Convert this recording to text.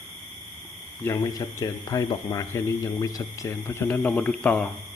ยังไม่ชัดเจนไพ่บอกมาแค่นี้ยังไม่ชัดเจน เพราะฉะนั้นเรามาดูต่อ